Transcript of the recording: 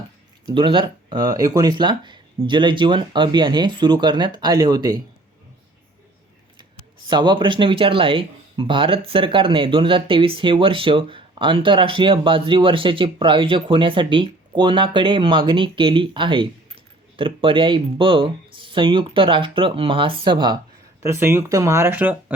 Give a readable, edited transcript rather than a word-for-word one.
2019ला जलजीवन अभियान हे सुरू करण्यात आले होते. सहावा प्रश्न विचारला आहे, भारत सरकारने 2023 हे वर्ष आंतरराष्ट्रीय बाजरी वर्षाचे प्रायोजक होण्यासाठी कोणाकडे मागणी केली आहे? तर पर्याय ब, संयुक्त राष्ट्र महासभा. तर संयुक्त महाराष्ट्र.